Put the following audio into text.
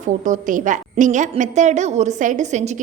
Photo தேவை. நீங்கள் method ஒரு சைடு செஞ்சுக்கிட்டு.